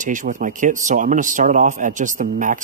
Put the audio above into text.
With my kit, so I'm going to start it off at just the max.